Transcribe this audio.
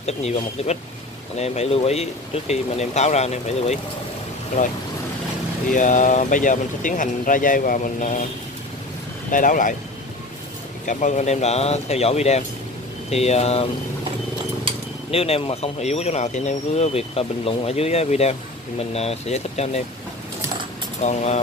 Tiếp nhì và một tiếp ít. Anh em phải lưu ý trước khi mà anh em tháo ra, anh em phải lưu ý. Rồi thì bây giờ mình sẽ tiến hành ra dây và mình đai đáo lại. Cảm ơn anh em đã theo dõi video. Thì nếu anh em mà không hiểu chỗ nào thì anh em cứ việc bình luận ở dưới video thì mình sẽ giải thích cho anh em. Còn.